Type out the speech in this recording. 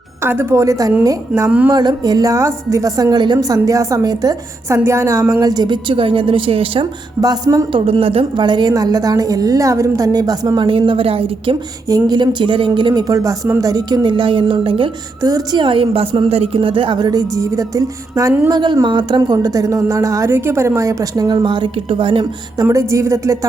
അതുപോലെ തന്നെ നമ്മളും എല്ലാ ദിവസങ്ങളിലും സന്ധ്യാസമയത്ത് സന്ധ്യാനാമങ്ങൾ ജപിച്ചു കഴിഞ്ഞതിനു ശേഷം ഭസ്മം തൊടുന്നതും വളരെ നല്ലതാണ്. എല്ലാവരും തന്നെ ഭസ്മം അണിയുന്നവരായിരിക്കും. എങ്കിലും ചിലരെങ്കിലും ഇപ്പോൾ ഭസ്മം ധരിക്കുന്നില്ല എന്നുണ്ടെങ്കിൽ തീർച്ചയായും ഭസ്മം ധരിക്കുന്നത് അവരുടെ ജീവിതത്തിൽ നന്മകൾ മാത്രം കൊണ്ടുതരുന്ന ഒന്നാണ്. ആരോഗ്യപരമായ പ്രശ്നങ്ങൾ മാറിക്കിട്ടുവാനും നമ്മുടെ ജീവിതത്തിലെ